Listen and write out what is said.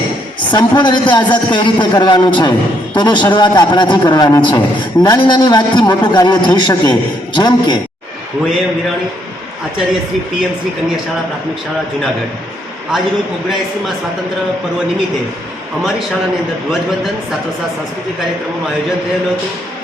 સંપૂર્ણ રીતે આઝાદ કઈ રીતે કરવાનું છે, તેની શરૂઆત આપણાથી કરવાની છે. નાની નાની વાતથી મોટું કાર્ય થઈ શકે, જેમ કે હું એમ વિરાણી, આચાર્ય શ્રી, પીએમ શ્રી કન્યા શાળા, પ્રાથમિક શાળા, જુનાગઢ. આજ રોજ 79માં સ્વાતંત્ર્ય પર્વ નિમિત્તે અમારી શાળાની અંદર ધ્વજવંદન, સાથોસાથ સાંસ્કૃતિક કાર્યક્રમોનું આયોજન થયેલું હતું.